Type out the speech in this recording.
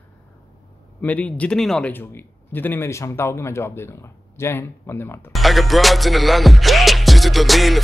मेरी जितनी नॉलेज होगी, जितनी मेरी क्षमता होगी, मैं जवाब दे दूंगा। जय Hind, Vande Mataram. I got broads in Atlanta, just to lean.